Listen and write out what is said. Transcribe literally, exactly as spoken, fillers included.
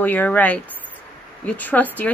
Your rights. You trust your.